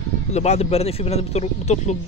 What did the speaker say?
لبعض البنات. في بنات بتطلب.